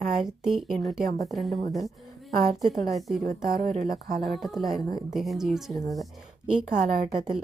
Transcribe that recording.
1852 മുതൽ 1926 വരെയുള്ള കാലഘട്ടത്തിലായിരുന്നു ഇദ്ദേഹം ജീവിച്ചിരുന്നത്. ഈ കാലഘട്ടത്തിൽ